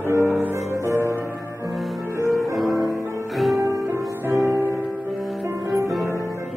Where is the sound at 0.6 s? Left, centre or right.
Right.